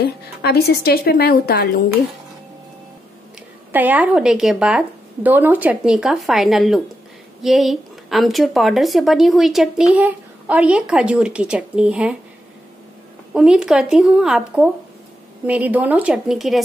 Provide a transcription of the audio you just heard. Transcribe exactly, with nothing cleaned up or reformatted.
अब इस स्टेज पे मैं उतार लूंगी। तैयार होने के बाद दोनों चटनी का फाइनल लुक। ये अमचूर पाउडर से बनी हुई चटनी है और ये खजूर की चटनी है। उम्मीद करती हूँ आपको मेरी दोनों चटनी की रेसिपी।